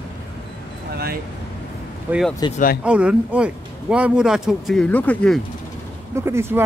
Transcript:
Hi mate. What are you up to today? Hold on, oi. Why would I talk to you? Look at you. Look at this.